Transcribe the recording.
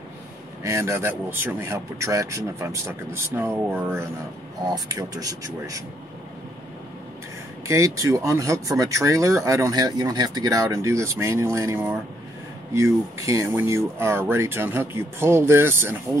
And that will certainly help with traction if I'm stuck in the snow or in an off-kilter situation. Okay, to unhook from a trailer, you don't have to get out and do this manually anymore. You can, when you are ready to unhook, you pull this and hold